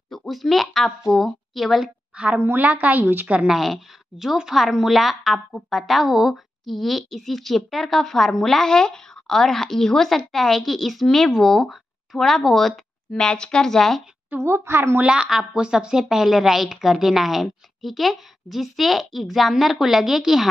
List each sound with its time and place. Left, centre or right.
0.1 s speech: centre
2.3 s a woman's voice: right
3.4 s a woman's voice: centre
14.4 s a woman's voice: right
15.2 s a woman's voice: centre